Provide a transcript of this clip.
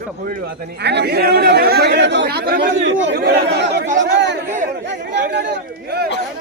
పోయిండు అతని.